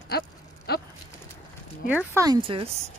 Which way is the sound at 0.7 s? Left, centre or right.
Left.